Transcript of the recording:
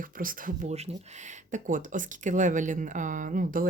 Їх просто обожнюю. Так от, оскільки Левелін ну, далеко.